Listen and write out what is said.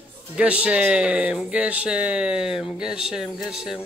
גשם, גשם, גשם, גשם.